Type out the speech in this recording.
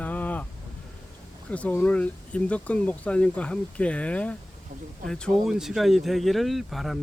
그래서 오늘 임덕근 목사님과 함께 좋은 시간이 되기를 바랍니다.